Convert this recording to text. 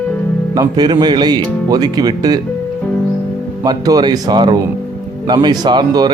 நம் பெருமைகளை ஒதுக்கிவிட்டு மற்றோரை சாரவும், நம்மை சார்ந்தோரை.